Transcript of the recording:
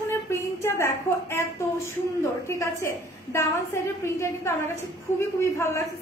প্রিন্টটা দেখো এত সুন্দর, ঠিক আছে? দামান সাইডের প্রিন্টটা কিন্তু আমার কাছে খুবই খুবই ভালো লাগছে।